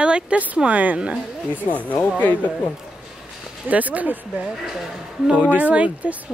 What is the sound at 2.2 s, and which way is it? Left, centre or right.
Speech, left.